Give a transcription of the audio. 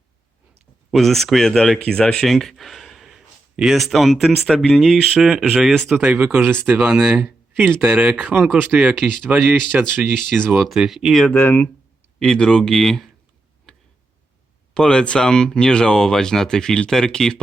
Uzyskuje daleki zasięg. Jest on tym stabilniejszy, że jest tutaj wykorzystywany filterek. On kosztuje jakieś 20-30 zł. I jeden, i drugi. Polecam nie żałować na te filterki.